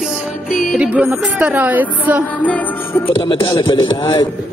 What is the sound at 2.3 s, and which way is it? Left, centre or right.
Music, centre.